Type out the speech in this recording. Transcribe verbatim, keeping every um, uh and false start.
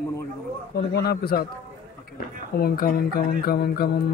कौन कौन आपके साथ? ओम कम कम कम कम।